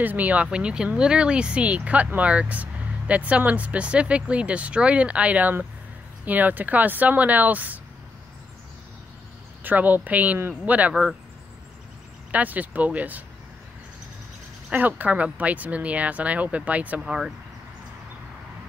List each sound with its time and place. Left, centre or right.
0.0 s speech: right
9.6 s speech: right
12.3 s speech: right
14.7 s speech: right
17.0 s speech: centre